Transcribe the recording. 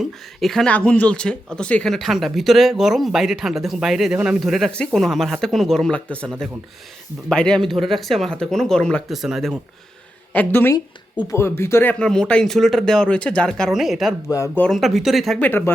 এখানে আগুন জ্বলছে, অথচ এখানে ঠান্ডা, ভিতরে গরম বাইরে ঠান্ডা। দেখুন বাইরে দেখুন আমি ধরে রাখছি, কোনো আমার হাতে কোনো গরম লাগতেছে না। দেখুন বাইরে আমি ধরে রাখছি, আমার হাতে কোনো গরম লাগতেছে না। দেখুন একদমই ভিতরে আপনার মোটা ইনসুলেটর দেওয়া রয়েছে, যার কারণে এটার গরমটা ভিতরেই থাকবে, এটার।